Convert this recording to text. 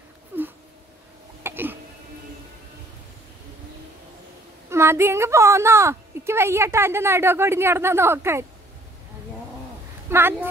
മതി, എങ്ങ് പോന്നോ, എനിക്ക് വയ്യാട്ടാ എന്റെ നടുവൊക്കെ ഒടിഞ്ഞ് കിടന്നാ നോക്കാൻ. മതി.